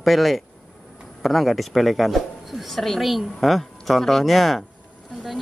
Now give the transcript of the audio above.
Sepele. Pernah nggak disepelekan? Sering. Hah? Contohnya? Contohnya.